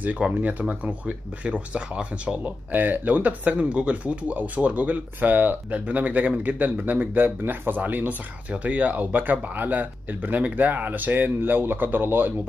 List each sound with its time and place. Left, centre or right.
0.0 s speech: right
2.7 s speech: right